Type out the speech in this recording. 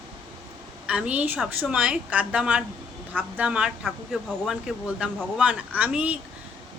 আমি সবসময় কাঁদতাম আর ভাবতাম আর ঠাকুরকে ভগবানকে বলতাম, ভগবান আমি।